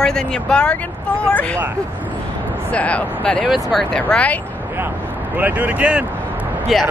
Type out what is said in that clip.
Than you bargained for. It's a lot. But it was worth it, right? Yeah. Would I do it again? Yeah.